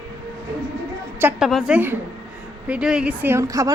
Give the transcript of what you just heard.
4টা বাজে, রেডি হয়ে গেছি এখন খাবার।